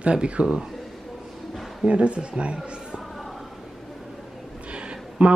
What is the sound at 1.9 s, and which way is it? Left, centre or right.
A man's voice, right.